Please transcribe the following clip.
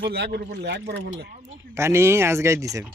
একবার পড়লে, একবার পড়লে। পানি আজগাই দিছে।